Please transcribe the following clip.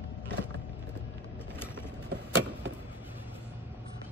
(no speech)